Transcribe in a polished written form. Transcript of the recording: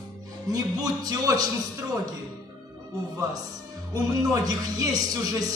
Не будьте очень строги. У вас, у многих есть уже.